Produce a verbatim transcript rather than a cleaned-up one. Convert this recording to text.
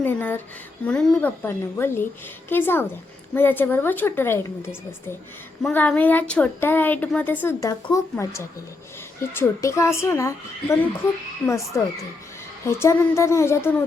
देणार? म्हणून मी पप्पांना बोलली की जाऊ द्या, मग त्याच्याबरोबर छोट्या राईडमध्येच बसते. मग आम्ही या छोट्या राईडमध्ये सुद्धा खूप मज्जा केली. ही छोटी का असो ना, पण खूप मस्त होती. ह्याच्यानंतर ह्याच्यातून.